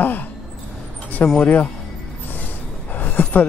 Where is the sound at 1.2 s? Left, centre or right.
Left.